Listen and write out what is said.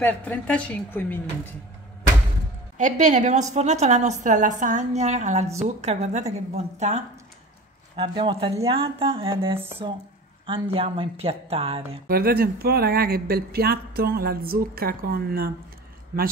Per 35 minuti. Ebbene, abbiamo sfornato la nostra lasagna alla zucca, guardate che bontà. L'abbiamo tagliata e adesso andiamo a impiattare. Guardate un po', raga, che bel piatto, la zucca con